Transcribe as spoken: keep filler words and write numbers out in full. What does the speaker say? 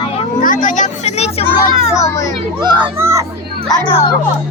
Тато, я пшеницю в рот зловив. Тато.